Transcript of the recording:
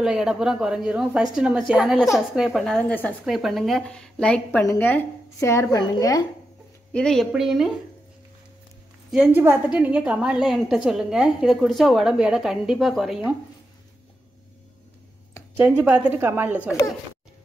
உள்ள எடை பூரா குறைஞ்சிரும். ஃபஸ்ட்டு நம்ம சேனலை சப்ஸ்கிரைப் பண்ணாதவங்க சப்ஸ்கிரைப் பண்ணுங்கள், லைக் பண்ணுங்கள், ஷேர் பண்ணுங்கள். இதை எப்படின்னு செஞ்சு பார்த்துட்டு நீங்கள் கமெண்டில் என்கிட்ட சொல்லுங்கள். இதை குடித்தா உடம்பு எடை கண்டிப்பாக குறையும். செஞ்சு பார்த்துட்டு கமெண்டில் சொல்லுங்கள்.